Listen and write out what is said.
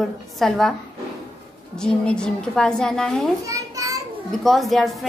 सलवा, gym ने gym के पास जाना है because they are.